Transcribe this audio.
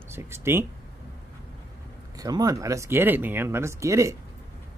60. Come on, let us get it, man. Let us get it.